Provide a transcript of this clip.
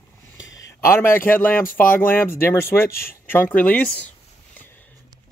Automatic headlamps, fog lamps, dimmer switch, trunk release.